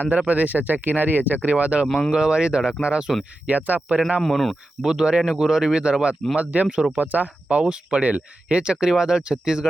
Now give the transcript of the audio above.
आंध्र प्रदेशाच्या किनारी हे चक्रीवादळ मंगळवारी धडकणार असून याचा परिणाम म्हणून बुधवारी आणि गुरुवारी विदर्भात मध्यम स्वरूपाचा पाऊस पडेल. हे चक्रीवादळ छत्तीसगड.